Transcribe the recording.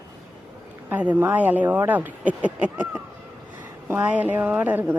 அது மா இலையோடு அப்படி மா இலையோடு இருக்குது.